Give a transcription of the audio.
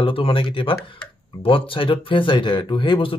গালতো মানে কেতিয়াবা বথ চাইডত ফেচ আহি থাকে। তো সেই বস্তু।